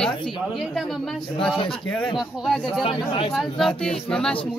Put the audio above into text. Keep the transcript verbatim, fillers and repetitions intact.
היא הייתה ממש מאחורי הגדר הנמוכה הזאת, ממש מול.